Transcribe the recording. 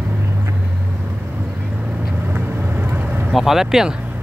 Mas vale a pena.